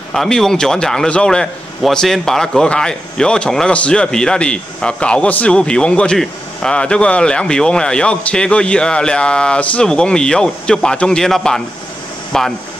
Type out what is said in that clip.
蜜蜂转场的时候呢，我先把它隔开，然后从那个12匹那里搞个4、5匹蜂过去，这个2匹蜂呢，然后切个4、5公里以后，就把中间那板。